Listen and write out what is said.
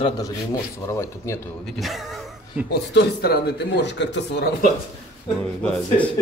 Даже не можешь своровать, тут нету его, видишь? Вот с той стороны ты можешь как-то своровать. Ну, да, здесь.